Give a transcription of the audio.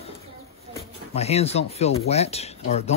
My hands don't feel wet, or don't.